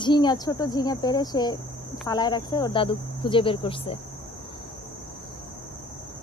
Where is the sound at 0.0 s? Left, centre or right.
Centre.